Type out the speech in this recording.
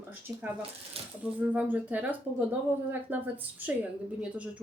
Aż ciekawa. A powiem Wam, że teraz pogodowo to tak nawet sprzyja, gdyby nie to, że